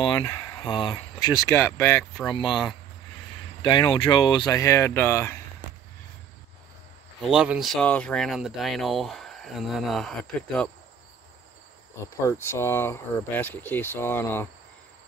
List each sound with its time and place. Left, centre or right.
0.0 s speech: centre
2.3 s speech: centre
3.6 s speech: centre
7.2 s speech: centre
12.3 s speech: centre